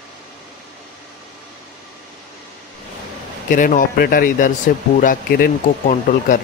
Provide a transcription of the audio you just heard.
Crane operator इधर से पूरा क्रेन को कंट्रोल कर।